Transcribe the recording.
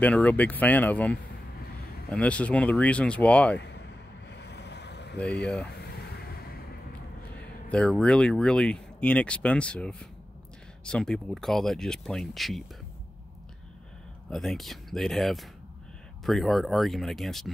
Been a real big fan of them, and this is one of the reasons why. They're really, really inexpensive. Some people would call that just plain cheap. I think they'd have a pretty hard argument against.